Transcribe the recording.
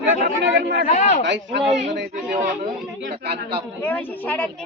काही सांगत नाही ते देवानं का कान कापून.